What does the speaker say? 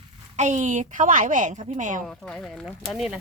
ไอถวายแหวนค่ะพี่แมว อ๋อถวายแหวนเนาะแล้วนี่แหละ